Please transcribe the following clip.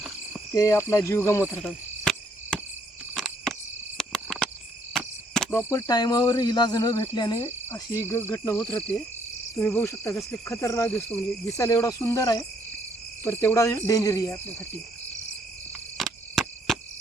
ते आपला जीव गमवत राहतात. प्रॉपर टायमावर इलाज न भेटल्याने अशी घटना होत राहते. तुम्ही बघू शकता कसले खतरनाक दिसतो, म्हणजे दिसायला एवढा सुंदर आहे, पण तेवढा डेंजरही आहे आपल्यासाठी.